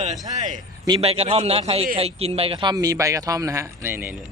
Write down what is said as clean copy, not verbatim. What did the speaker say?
ใช่ มีใบกระท่อมนะ ใครกินใบกระท่อมมีใบกระท่อมนะฮะนี่นี่